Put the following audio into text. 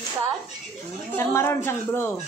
Saan? Sang maroon, sang blue.